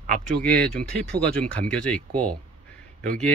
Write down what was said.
앞쪽에 좀 테이프가 좀 감겨져 있고, 여기에.